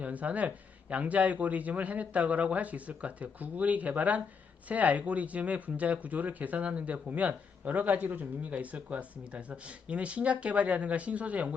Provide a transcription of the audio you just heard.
연산을 양자 알고리즘을 해냈다고 할 수 있을 것 같아요. 구글이 개발한 새 알고리즘의 분자 구조를 계산하는 데 보면 여러 가지로 좀 의미가 있을 것 같습니다. 그래서 이는 신약 개발이라든가 신소재 연구.